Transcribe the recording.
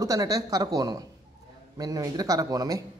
තැනට කරකවනවා. මෙන්න මේ විදිහට කරකවනවා මේ.